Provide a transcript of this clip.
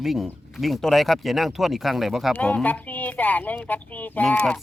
วิ่งตัวใดครับเจนางทวนอีกครั้งได้บ่ครับผม 1กับ4จ้า1กับ4จ้า 1กับ